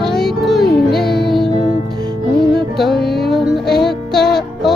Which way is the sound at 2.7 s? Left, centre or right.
Centre.